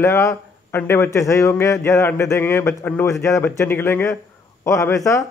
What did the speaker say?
मिलेगा, अंडे बच्चे सही होंगे, ज़्यादा अंडे देंगे, अंडों में से ज़्यादा बच्चे निकलेंगे और हमेशा।